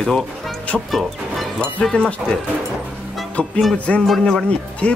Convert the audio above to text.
ど、ちょっと忘れてまして、トッピング全盛りの割にテー